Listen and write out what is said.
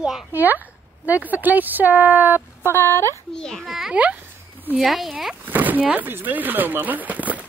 Ja? Ja? Leuke verkleedsparade? Ja. Ja? Ja? Ja? Ik heb iets meegenomen, mama.